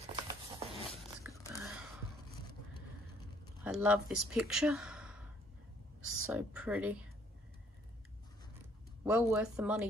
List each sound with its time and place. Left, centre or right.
0.0 s a sound: centre
1.2 s biting: centre
3.6 s speech: centre
6.3 s speech: centre
9.0 s speech: centre